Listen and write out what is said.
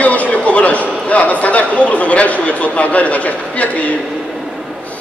Ее очень легко выращивать. Да, она стандартным образом выращивается вот на агаре, на чашках Петри.